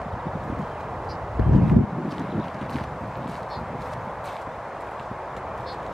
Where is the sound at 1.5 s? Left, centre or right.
Centre.